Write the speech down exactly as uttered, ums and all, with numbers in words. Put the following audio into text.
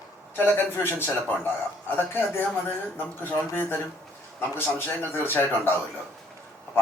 ചില കൺഫ്യൂഷൻ ചിലപ്പോൾ ഉണ്ടാകാം. അതൊക്കെ അദ്ദേഹം അത് നമുക്ക് സോൾവ് ചെയ്ത് തരും. നമുക്ക് സംശയങ്ങൾ തീർച്ചയായിട്ടും ഉണ്ടാവുമല്ലോ. അപ്പോൾ.